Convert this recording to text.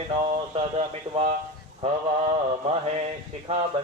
નો સદમિત્વા હવામહે. શિખા.